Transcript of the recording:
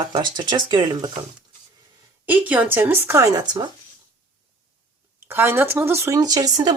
Uzaklaştıracağız. Görelim bakalım. İlk yöntemimiz kaynatma. Kaynatmada suyun içerisinde